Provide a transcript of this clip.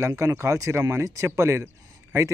లంకను కాల్చిరమ్మని చెప్పలేదు. అయితే.